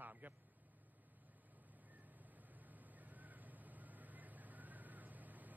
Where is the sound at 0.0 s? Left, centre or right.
Right.